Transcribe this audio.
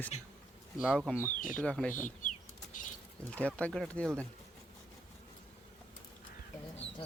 లావుకమ్మ ఎటు కాకుండా అయిపోయింది. వీళ్ళు తీస్తా కూడా ఎటు తీయాలి.